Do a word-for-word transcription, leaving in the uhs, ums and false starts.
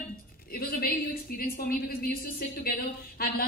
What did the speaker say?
It was a very new experience for me because we used to sit together, have lunch.